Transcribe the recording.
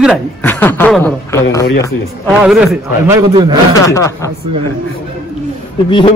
ぐらいどうなんだろう。いや、でも乗りやすいです。ああ、乗りやすい。うまいこと言うね。さすがに。で、BM